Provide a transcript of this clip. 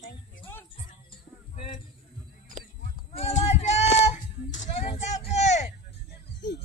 Thank you. Come on, Elijah! Start us out good.